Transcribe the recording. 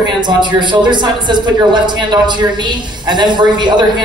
Hands onto your shoulders. Simon says put your left hand onto your knee and then bring the other hand.